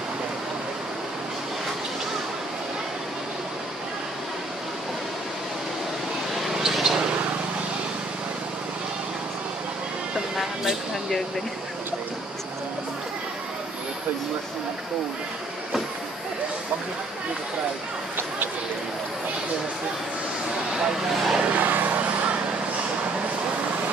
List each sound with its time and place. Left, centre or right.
6.4 s a sound: centre
10.3 s vehicle: centre
20.8 s speech: centre
21.5 s vehicle: right